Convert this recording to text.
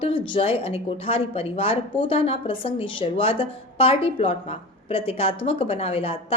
જય અને કોઠારી પરિવાર પોતાના પ્રસંગની શરૂઆત પાર્ટી પ્લોટમાં પ્રતિકાત્મક બનાવેલા.